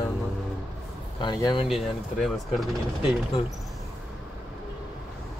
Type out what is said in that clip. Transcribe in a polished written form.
കാണിക്കാൻ വേണ്ടിയാണ് ഞാൻ ഇത്രയും റിസ്ക് എടുത്ത് ഇങ്ങനെ ചെയ്യുന്നത്.